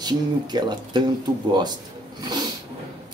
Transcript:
Que ela tanto gosta.